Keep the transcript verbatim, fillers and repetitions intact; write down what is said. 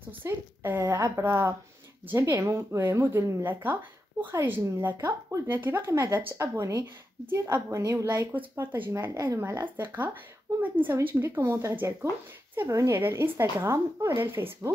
التوصيل آه، عبر جميع مدن المملكة وخارج المملكة. والبنات اللي باقي ما دارتش abonner دير abonner و like وتبارطاجي مع الأهل ومع الأصدقاء، وما تنساونيش من les commentaires ديالكم. تابعوني على الانستغرام وعلى الفيسبوك.